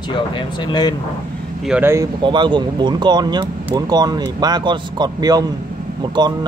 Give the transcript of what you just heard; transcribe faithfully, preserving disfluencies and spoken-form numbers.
Chiều thì em sẽ lên. Thì ở đây có bao gồm có bốn con nhá. Bốn con thì ba con Scorpion, một con.